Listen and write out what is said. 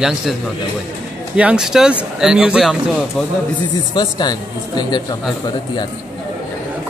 Youngsters में होता है वही. Youngsters music. आमचो this is his first time he's playing the trumpet for the tiatr.